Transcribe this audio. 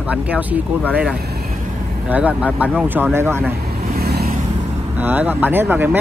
Bắn keo silicon vào đây này. Đấy, các bạn bắn vòng tròn đây các bạn này. Đấy, các bạn bắn hết vào cái mép.